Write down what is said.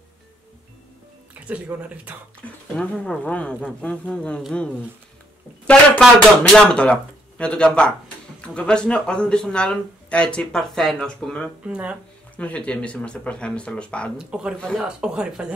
Κάτσε λίγο να ρευτώ. Τέλος πάντων, μιλάμε τώρα για τον καβά. Ο καβάς είναι όταν δεις τον άλλον έτσι, παρθένο, ας πούμε. Ναι. Όχι ότι εμείς είμαστε παρθένες, τέλος πάντων. Ο Γαριφαλιάς. Ο Γαριφαλιάς.